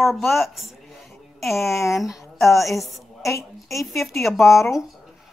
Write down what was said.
$4, and it's $8.50 a bottle.